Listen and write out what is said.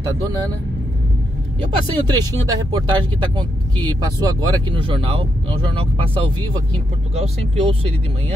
Donana. E eu passei um trechinho da reportagem que passou agora aqui no jornal. É um jornal que passa ao vivo aqui em Portugal. Eu sempre ouço ele de manhã.